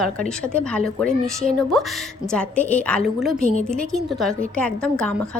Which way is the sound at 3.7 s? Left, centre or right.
Centre.